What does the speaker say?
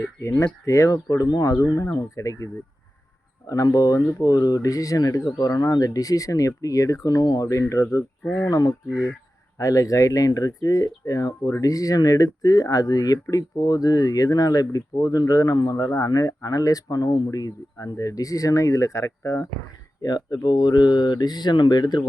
என்ன தேவைப்படுமோ அதுவுமே நமக்கு கிடைக்கிது. நம்ம வந்து இப்போ ஒரு டிசிஷன் எடுக்க போகிறோன்னா அந்த டிசிஷன் எப்படி எடுக்கணும் அப்படின்றதுக்கும் நமக்கு அதில் கைட்லைன் இருக்குது. ஒரு டிசிஷன் எடுத்து அது எப்படி போகுது, எதனால இப்படி போகுதுன்றத நம்மளால் அனலைஸ் பண்ணவும் முடியுது. அந்த டிசிஷனை இதில் கரெக்டாக இப்போ ஒரு டிசிஷன் நம்ம எடுத்துகிட்டு.